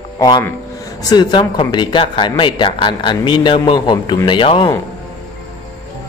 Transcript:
ဢွမ်ႈ သိုဝ်ႉၸွမ်းၶွမ်ႇပၼီႇၵႃႉၶၢႆမႆႉတၢင်ႇဢၼ် ဢၼ်မီးၼႂ်းမိူင်းႁူမ်ႈတုမ်ၼႆယဝ်ႉ။